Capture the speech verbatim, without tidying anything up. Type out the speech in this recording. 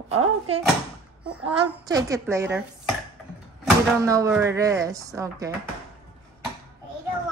Oh, okay. I'll take it later. You don't know where it is. Okay.